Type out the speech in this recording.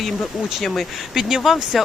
Учнями піднімався.